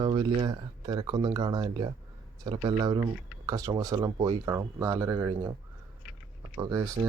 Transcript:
വലിയ തിരക്കൊന്നും കാണാനില്ല. ചിലപ്പോൾ എല്ലാവരും കസ്റ്റമേഴ്സെല്ലാം പോയി കാണും. 4:30 കഴിഞ്ഞു. അപ്പോൾ ഗൈസ്.